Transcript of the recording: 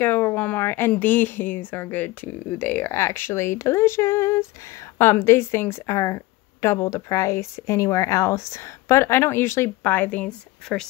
Or Walmart, and these are good too. They are actually delicious. These things are double the price anywhere else, but I don't usually buy these for